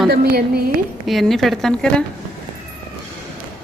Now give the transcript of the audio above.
ఇవన్నీ పెడతాను కదా.